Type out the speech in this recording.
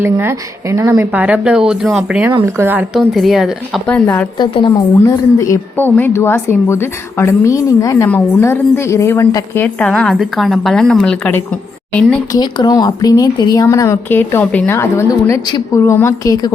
இல்லைங்க. ஏன்னா நம்ம இப்போ அரபில் ஓதுறோம் அப்படின்னா நம்மளுக்கு அது அர்த்தம் தெரியாது. அப்போ அந்த அர்த்தத்தை நம்ம உணர்ந்து எப்போவுமே துவா செய்யும்போது அதோட மீனிங்கை நம்ம உணர்ந்து இறைவன்கிட்ட கேட்டால் தான் அதுக்கான பலன் நம்மளுக்கு கிடைக்கும். என்ன கேட்குறோம் அப்படின்னே தெரியாமல் நம்ம கேட்டோம் அப்படின்னா அது வந்து உணர்ச்சி பூர்வமாக கேட்க.